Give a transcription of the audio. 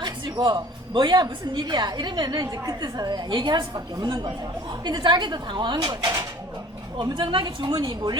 가지고 뭐야 무슨 일이야 이러면은 이제 그때서야 얘기할 수밖에 없는 거죠. 근데 자기도 당황한 거죠. 엄청나게 주문이 몰려.